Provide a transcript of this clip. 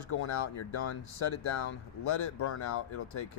Going out and you're done. Set it down, let it burn out. It'll take care.